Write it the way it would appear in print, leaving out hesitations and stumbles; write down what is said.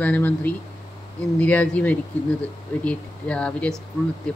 പ്രധാനമന്ത്രി ഇന്ദിരാജി മരിക്കുന്നത് വെടിയേറ്റിട്ട് രാവിലെ സ്കൂളിലെത്തിയപ്പോൾ.